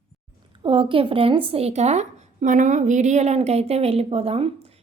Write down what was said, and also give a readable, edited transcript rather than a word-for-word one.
Okay friends, ఇక మనం వీడియోలోనికి అయితే వెళ్ళిపోదాం.